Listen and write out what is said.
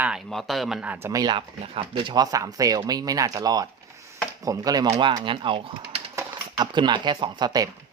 มอเตอร์มันอาจจะไม่รับนะครับ โดยเฉพาะ 3 เซลล์ไม่น่าจะรอด ผมก็เลยมองว่างั้นเอา up ขึ้นมาแค่ 2 step.